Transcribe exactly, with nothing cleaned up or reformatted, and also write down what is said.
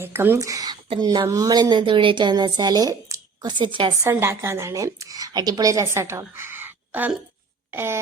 അപ്പം നമ്മളിന്നത് ഇവിടെ വെച്ചാൽ കുറച്ച് രസം ഉണ്ടാക്കാന്നാണ്. അടിപൊളി രസം കേട്ടോ. അപ്പം.